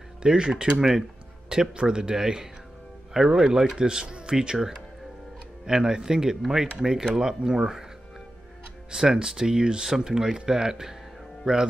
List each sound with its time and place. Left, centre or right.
0.2 s speech: right
8.9 s speech: centre